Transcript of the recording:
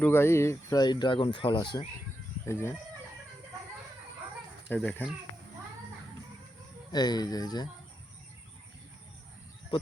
ডোগাই প্রায় ড্রাগন ফল আছে। এই যে, এই দেখেন, এই যে।